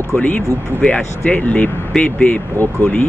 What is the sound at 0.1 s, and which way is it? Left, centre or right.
Speech, left.